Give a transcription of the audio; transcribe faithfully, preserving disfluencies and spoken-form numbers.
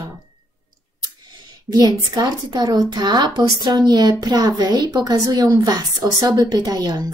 Więc karty Tarota po stronie prawej pokazują Was, osoby pytające.